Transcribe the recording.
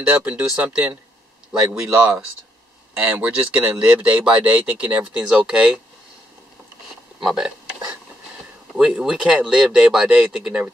Up and do something like we lost. And we're just gonna live day by day thinking everything's okay. My bad. We can't live day by day thinking everything's